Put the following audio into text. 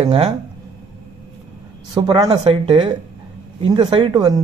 சூப்பரான சைட்டு. இந்த சைட்டு வந்து.